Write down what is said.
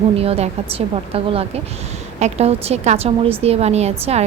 লোভনীয় দেখাচ্ছে ভর্তাগুলোকে। একটা হচ্ছে কাঁচামরিচ দিয়ে বানিয়েছে, আর